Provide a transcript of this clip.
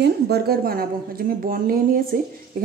Burger বানাবো। আজ আমি বন নিয়ে নিয়েছি।